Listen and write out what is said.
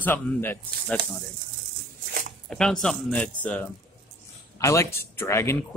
Something that's not it. I found something that's I liked Dragon